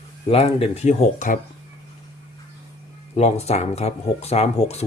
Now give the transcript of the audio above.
ล่างเด่นที่ 6 ครับ รอง 3 ครับ 6 3 6